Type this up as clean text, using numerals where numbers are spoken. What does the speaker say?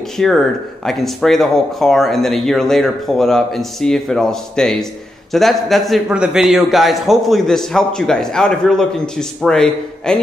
Cured, I can spray the whole car and then a year later pull it up and see if it all stays. So that's it for the video, guys. Hopefully this helped you guys out. If you're looking to spray any